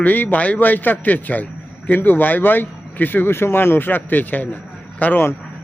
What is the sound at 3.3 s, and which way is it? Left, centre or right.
Speech, left.